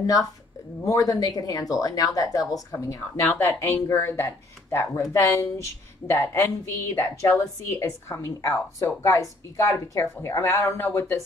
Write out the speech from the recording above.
Enough, more than they could handle. And now that devil's coming out. Now that anger, that revenge, that envy, that jealousy is coming out. So guys, you got to be careful here. I mean, I don't know what this